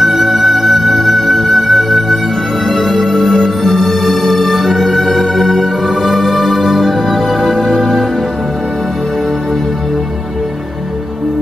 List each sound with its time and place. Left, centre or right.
0.0 s music: centre